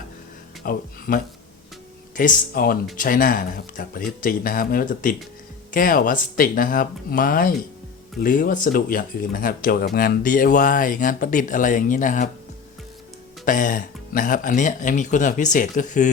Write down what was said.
เอามา Case on China นะครับจากประเทศจีนนะครับ ไม่ว่าจะติดแก้วพลาสติกนะครับ ไม้ หรือวัสดุอย่างอื่นนะครับ เกี่ยวกับงาน DIY งานประดิษฐ์อะไรอย่างนี้นะครับ แต่นะครับอันนี้ยังมีคุณสมบัติพิเศษก็คือ